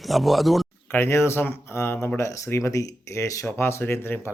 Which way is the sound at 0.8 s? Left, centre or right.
Left.